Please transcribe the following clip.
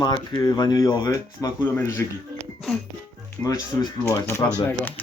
Smak waniliowy, smakują jak żygi. Możecie sobie spróbować, naprawdę. Smacznego.